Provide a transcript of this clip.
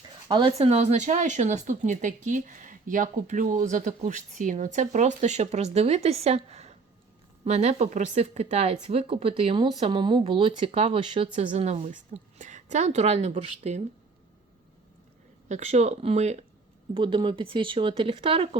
Але це не означає, що наступні такі я куплю за таку ж ціну. Це просто, щоб роздивитися, мене попросив китаєць викупити, йому самому було цікаво, що це за намисто. Це натуральний бурштин. Якщо ми будемо підсвічувати ліхтариком,